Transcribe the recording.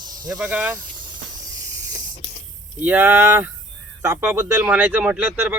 हे बघा, या सापाबद्दल म्हणायचं म्हटलं तर.